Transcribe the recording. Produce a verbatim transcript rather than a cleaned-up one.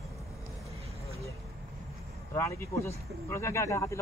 और ये रानी की कोशिश थोड़ा सा क्या हाथ।